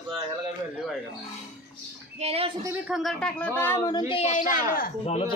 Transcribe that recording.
ह्याला काय व्हॅल्यू आहे का नाही? गेल्या वर्षी तुम्ही खंगर टाकला होता म्हणून ते यायला आलं. झालं.